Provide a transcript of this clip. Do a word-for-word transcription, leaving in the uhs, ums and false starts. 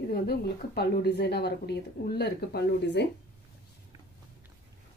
இது வந்து உங்களுக்கு பல்லு டிசைனாக வரக்கூடியது. உள்ளே இருக்குது பல்லு டிசைன்.